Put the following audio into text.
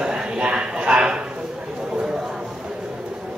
ษณะนี้ได้นะครับ